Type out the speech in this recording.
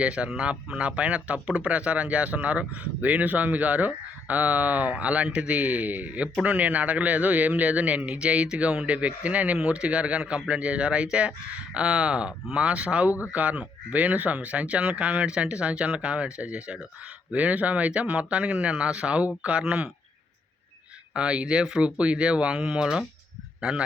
చేశారు. నా పైన తప్పుడు ప్రచారం చేస్తున్నారు వేణుస్వామి గారు. అలాంటిది ఎప్పుడు నేను అడగలేదు, ఏం లేదు, నేను నిజాయితీగా ఉండే వ్యక్తిని అని మూర్తి గారు కానీ కంప్లైంట్ చేశారు. అయితే మా సావుకు కారణం వేణుస్వామి. సంచలన కామెంట్స్ అంటే సంచలన కామెంట్స్ చేశాడు వేణుస్వామి. అయితే మొత్తానికి నేను నా సావుకు కారణం ఇదే ప్రూఫ్, ఇదే వాంగ్మూలం. నన్ను.